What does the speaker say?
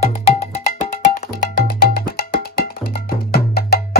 (no speech)